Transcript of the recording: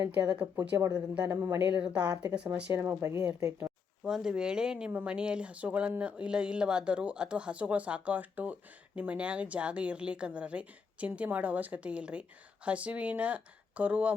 ಅದಕ್ಕೆ ಪೂಜೆ ಮಾಡೋದ್ರಿಂದ ನಮ್ಮ ಮನೆಯಲ್ಲಿರುವಂಥ ಆರ್ಥಿಕ ಸಮಸ್ಯೆ ನಮಗೆ ಬಗೆಹರಿತೈತೆ. ಒಂದು ವೇಳೆ ನಿಮ್ಮ ಮನೆಯಲ್ಲಿ ಹಸುಗಳನ್ನು ಇಲ್ಲವಾದರೂ ಅಥವಾ ಹಸುಗಳು ಸಾಕಷ್ಟು ನಿಮ್ಮ ಮನ್ಯಾಗ ಜಾಗ ಇರ್ಲಿಕ್ಕಂದ್ರೆ ರೀ, ಚಿಂತೆ ಮಾಡೋ ಅವಶ್ಯಕತೆ ಇಲ್ಲರಿ. ಹಸುವಿನ ಕರುವ.